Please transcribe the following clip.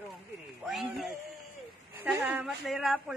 Salamat, may raffle.